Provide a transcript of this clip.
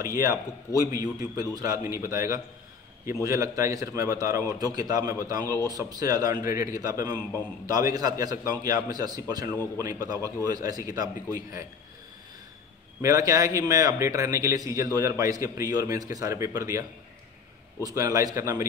और ये आपको कोई भी यूट्यूब पे दूसरा आदमी नहीं बताएगा, ये मुझे लगता है कि सिर्फ मैं बता रहा हूँ। और जो किताब मैं बताऊँगा वो सबसे ज़्यादा अंडररेटेड किताब है। मैं दावे के साथ कह सकता हूँ कि आप में से 80% लोगों को नहीं पता होगा कि वो ऐसी किताब भी कोई है। मेरा क्या है कि मैं अपडेट रहने के लिए CGL 2022 के प्री और मेंस के सारे पेपर दिया, उसको एनालाइज करना मेरी।